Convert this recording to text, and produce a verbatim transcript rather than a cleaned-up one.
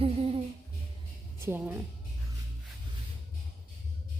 เสียงหยัง